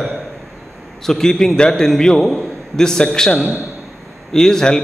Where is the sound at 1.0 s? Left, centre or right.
Centre.